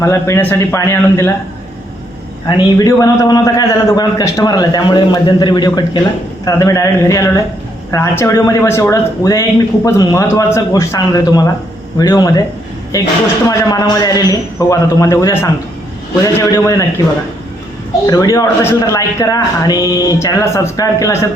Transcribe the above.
मला पिण्यासाठी पाणी आणून दिला आणि व्हिडिओ बनवता बनवता काय झालं, दुकानात कस्टमर आला, त्यामुळे मध्यंतरी व्हिडिओ कट केला. तर आता मी डायरेक्ट घरी आलेलो आहे. तर आजच्या व्हिडिओमध्ये बस एवढंच. उद्या एक मी खूपच महत्त्वाचं गोष्ट सांगणार आहे तुम्हाला व्हिडिओमध्ये. एक गोष्ट माझ्या मनामध्ये आलेली आहे, बघू आता तुम्हाला उद्या सांगतो. उद्याच्या व्हिडिओमध्ये नक्की बघा. तर व्हिडिओ आवडत असेल तर लाईक करा आणि चॅनलला सबस्क्राईब केलं असेल.